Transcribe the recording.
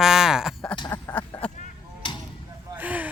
ะ